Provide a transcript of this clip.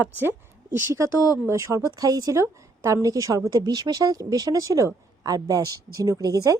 ভাবছে ইশিকা তো শরবত খাইয়েছিল, তার মানে কি শরবতে বিষ মেশানো ছিল? আর ব্যাস ঝিনুক রেগে যায়।